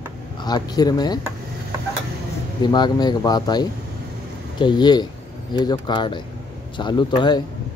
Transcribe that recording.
आखिर में दिमाग में एक बात आई कि ये जो कार्ड है चालू तो है।